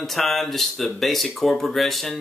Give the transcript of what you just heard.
Time, just the basic chord progression.